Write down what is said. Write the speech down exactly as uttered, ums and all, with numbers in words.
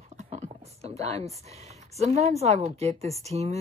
I don't know. Sometimes, sometimes I will get this Temu.